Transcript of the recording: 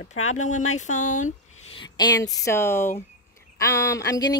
A problem with my phone, and so I'm gonna